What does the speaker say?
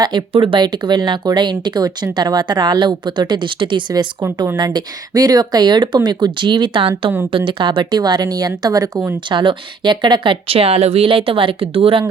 ఎప్పుడు బయటికి వెళ్ళినా కూడా ఇంటికి వచ్చిన తర్వాత రాళ్ళ ఉప్పుతోటి దిష్టి తీసివేసుకుంటూ ఉండండి. వీరి యొక్క ఏడుపు మీకు జీవితాంతం ఉంటుంది కాబట్టి వారిని ఎంతవరకు ఉంచాలో, ఎక్కడ కట్ చేయాలో, వీలైతే వారికి దూరంగా.